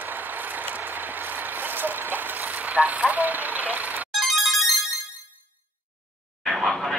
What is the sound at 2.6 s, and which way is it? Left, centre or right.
Vehicle, right.